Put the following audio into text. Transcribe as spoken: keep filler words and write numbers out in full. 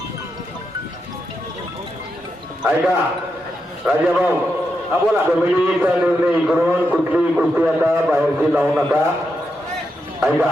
ऐका राजाभाऊ. हा, बोला. कमिटीचा निर्णय इकडून कुठली कुस्ती आता बाहेरची लावू नका. ऐका.